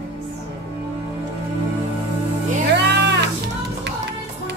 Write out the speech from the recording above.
Yeah!